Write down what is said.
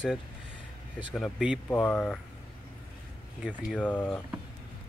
It's gonna beep or give you a